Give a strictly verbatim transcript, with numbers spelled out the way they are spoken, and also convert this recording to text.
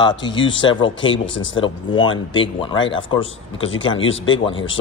Uh, to use several cables instead of one big one, right? Of course, because you can't use a big one here. So.